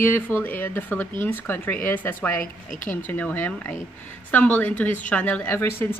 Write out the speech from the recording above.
Beautiful the Philippines country is. That's why I came to know him. I stumbled into his channel ever since.